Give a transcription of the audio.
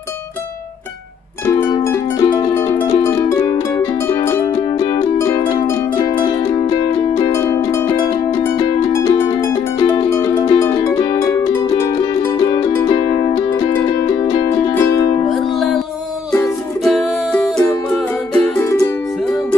Berlalulah sudah Ramadan.